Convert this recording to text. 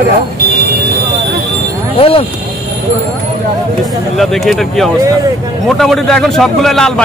বিসমিল্লাহ, দেখি এটার কি অবস্থা। মোটামুটি তো এখন সবগুলো লাল।